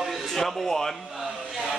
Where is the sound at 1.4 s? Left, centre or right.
Centre.